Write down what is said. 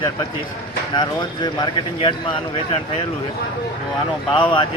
2025ના રોજ માર્કેટિંગ યાર્ડમાં આનું વેચાણ થયેલું છે. તો આનો ભાવ આજે